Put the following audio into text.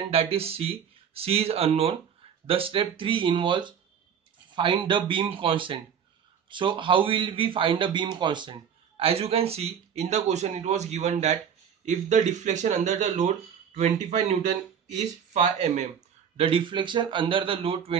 That is C. C is unknown. The step 3 involves find the beam constant. So how will we find the beam constant? As you can see in the question, it was given that if the deflection under the load 25 Newton is 5 mm, the deflection under the load